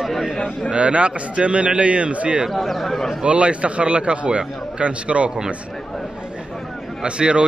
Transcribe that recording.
ناقص الثمن على يامس ياك. والله يستخر لك أخويا، كنشكروكم. اسيروا.